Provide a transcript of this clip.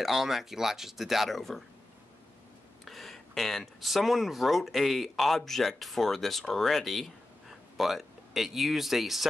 It automatically latches the data over. And someone wrote a object for this already, but it used a